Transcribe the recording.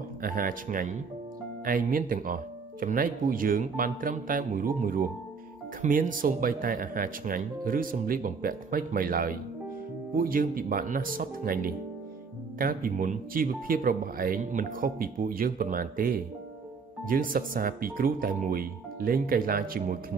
អាហារឆ្ងាញ់ឯងមានទាំងអស់ ចំណែកពួកយើងបានត្រឹមតែមួយរស់មួយរស់ គ្មានសូម្បីតែអាហារឆ្ងាញ់ឬសម្លៀកបំពាក់ថ្មីៗឡើយ។ ពួកយើងពិបាកណាស់សព្វថ្ងៃនេះ។ កាលពីមុនជីវភាពរបស់ឯងមិនខុសពីពួកយើងប៉ុន្មានទេ។ យើងសិក្សាពីគ្រូតែមួយ លេងកីឡាជាមួយគ្នា។